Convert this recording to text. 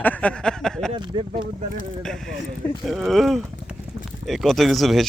এটা দেববাবুর দ্বারা কত কিছু ভেসে।